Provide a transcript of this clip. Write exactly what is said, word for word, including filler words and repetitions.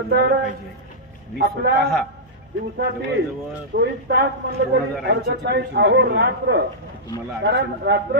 मिळालं पाहिजे. मी स्वतः दिवसातील जवळजवळ चोवीस तास म्हणलं तरी दोन हजार ऐंशीची हरकत नाही, तुमची मागणी आहे अहोरात्र, की तुम्हाला आरक्षण कारण रात्र.